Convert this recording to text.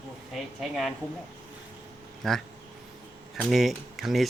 ใช้งานคุ้มแล้ว นะ คันนี้